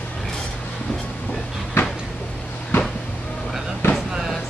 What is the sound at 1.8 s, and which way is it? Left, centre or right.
Cupboard open or close, left.